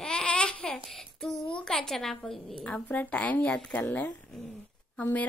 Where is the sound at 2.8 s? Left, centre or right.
Left.